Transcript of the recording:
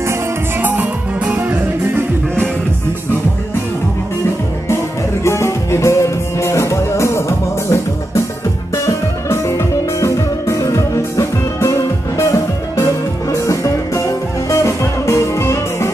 Her gün gider sinemaya hamama. Her gün gider sinemaya hamama.